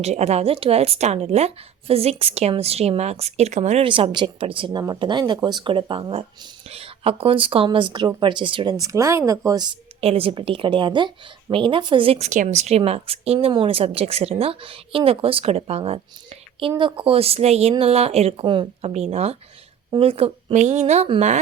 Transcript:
அதாவது 12th ஸ்டாண்டர்டில் physics, chemistry, maths இருக்க மாதிரி ஒரு சப்ஜெக்ட் படிச்சிருந்தால் மட்டும்தான் இந்த கோர்ஸ் கொடுப்பாங்க. Accounts, commerce group படித்த ஸ்டூடெண்ட்ஸ்க்கெலாம் இந்த கோர்ஸ் எலிஜிபிலிட்டி கிடையாது. மெயினாக physics, chemistry, maths இந்த மூணு சப்ஜெக்ட்ஸ் இருந்தால் இந்த கோர்ஸ் கொடுப்பாங்க. இந்த கோர்ஸில் என்னெல்லாம் இருக்கும் அப்படின்னா, உங்களுக்கு மெயினாக மேத்ஸ்.